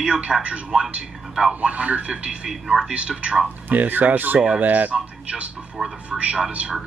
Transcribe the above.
Video captures one team about 150 feet northeast of Trump. Yes, I saw that. Something just before the first shot is heard.